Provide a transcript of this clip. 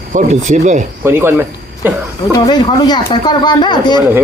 คนเป็น 10 เลย คนนี้ก่อนไหม โอ้ย เจ้าเลยขออนุญาตไปก่อนก่อนเด้อติ